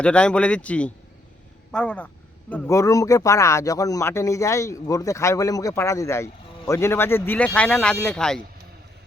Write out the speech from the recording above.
যেটা আমি বলে দিচ্ছি। পারবো না। গরুর মুখে পাড়া যখন মাঠে নিয়ে যায়, গরুতে খায় বলে মুখে পাড়া দিয়ে দেয়, ওই জন্য বাজে দিলে খায় না, না দিলে খায়।